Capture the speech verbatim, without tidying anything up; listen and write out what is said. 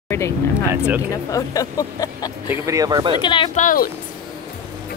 I'm not taking That's okay. a photo. Take a video of our boat. Look at our boat.